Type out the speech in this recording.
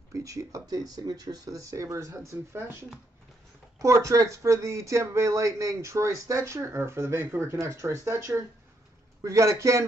Peachy update signatures for the Sabres, Hudson Fashion. Portraits for the Tampa Bay Lightning, Troy Stecher, or for the Vancouver Canucks, Troy Stecher. We've got a